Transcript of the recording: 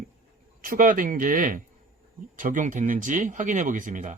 추가된 게 적용됐는지 확인해 보겠습니다.